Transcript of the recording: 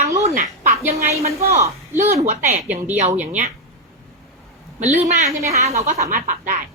างรุ่นน่ะ ปรับยังไงมันก็ลื่นหัวแตกอย่างเดียวอย่างเงี้ย มันลื่นมากใช่ไหมคะ เราก็สามารถปรับได้